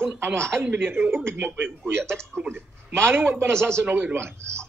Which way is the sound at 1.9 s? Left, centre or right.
Right.